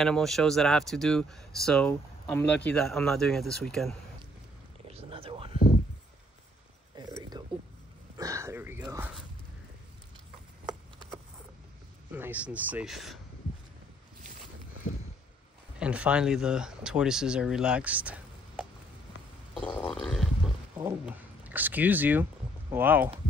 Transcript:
Animal shows that I have to do, so I'm lucky that I'm not doing it this weekend. Here's another one. There we go. There we go. Nice and safe. And finally, the tortoises are relaxed. Oh, excuse you. Wow.